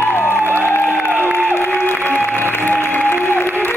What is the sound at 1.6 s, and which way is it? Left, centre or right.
Music, left.